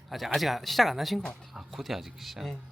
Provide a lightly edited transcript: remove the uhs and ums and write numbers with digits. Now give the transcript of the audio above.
아직 시작 안 하신 것 같아요. 아, 코디 아직 시작. 네.